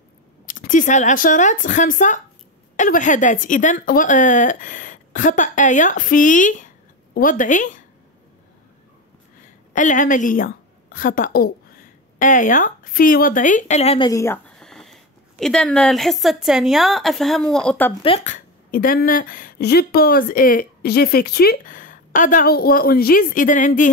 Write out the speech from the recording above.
9 العشرات، 5 الوحدات. إذا خطأ آية في وضع العملية، خطأ آية في وضع العملية. إذا الحصة الثانية أفهم وأطبق. إذا je pose et j'effectue، أضع وأنجز. إذا عندي.